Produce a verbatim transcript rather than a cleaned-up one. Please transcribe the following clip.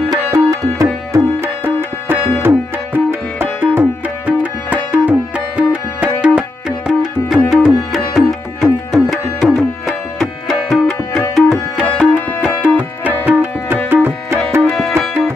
(no speech)